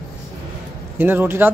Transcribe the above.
इन्हें रोटी डाल।